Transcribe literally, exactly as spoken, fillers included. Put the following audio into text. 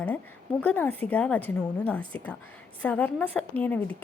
മുഖനാസിക വചനോനുനാസിക. സവർണ സംജ്ഞേന വിധിക്ക.